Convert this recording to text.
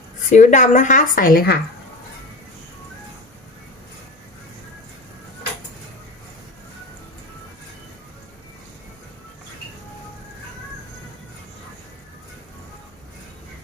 ซีอิ๊วดำนะคะ ใส่เลยค่ะ